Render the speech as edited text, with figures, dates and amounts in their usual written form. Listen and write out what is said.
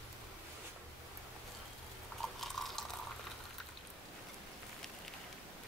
(no speech)